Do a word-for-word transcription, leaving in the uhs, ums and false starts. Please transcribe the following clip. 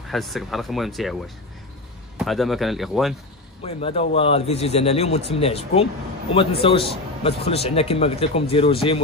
حاسك بحال المهم تيعواج. هذا ما كان الاخوان. المهم هذا هو الفيديو ديالنا اليوم، ونتمنى يعجبكم، وما تنساوش ما تبخلوش عندنا كما قلت لكم ديروا j'aime.